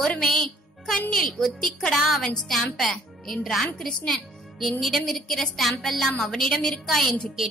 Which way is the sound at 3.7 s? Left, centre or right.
Centre.